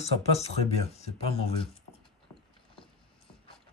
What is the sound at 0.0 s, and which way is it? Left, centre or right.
Speech, centre.